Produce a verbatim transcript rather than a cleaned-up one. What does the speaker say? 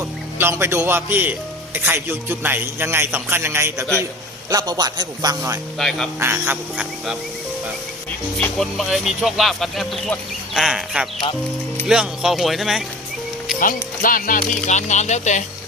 ลองไปดูว่าพี่ไอ้ไข่อยู่จุดไหนยังไงสำคัญยังไงแต่พี่เล่าประวัติให้ผมฟังหน่อย ได้ครับ อ่าครับผมครับ ครับครับมีมีคนมามีโชคลาภกันแทบทุกงวด อ่าครับ ครับ เรื่องคอหวยใช่ไหม ทั้งด้านหน้าที่การงานแล้วแต่